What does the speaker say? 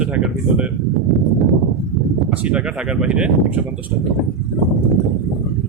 ঢাকার ভিতরে 80 টাকা, ঢাকার বাইরে 150 টাকা।